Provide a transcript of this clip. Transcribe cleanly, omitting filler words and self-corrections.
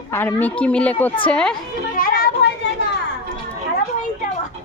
আর Mickey মিলে করছে।